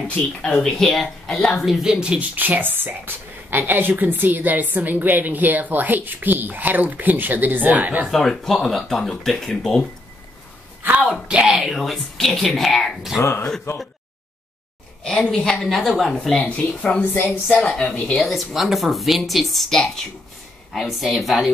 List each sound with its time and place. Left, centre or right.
0.5 s a woman's voice: centre
2.0 s speech: centre
2.3 s a woman's voice: right
8.1 s speech: centre
10.8 s a sound: right
11.2 s speech: centre
11.8 s speech: centre
13.2 s speech: left
15.1 s a woman's voice: centre
16.4 s speech: left
17.0 s a woman's voice: left
18.1 s speech: centre